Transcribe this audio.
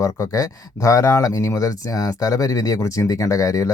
ധാരാളം ഇനി മുതൽ സ്ഥലപരിമിതിയെക്കുറിച്ച് ചിന്തിക്കേണ്ട കാര്യമില്ല.